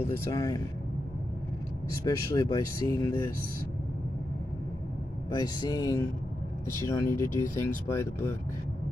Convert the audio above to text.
The time, especially by seeing this, by seeing that you don't need to do things by the book.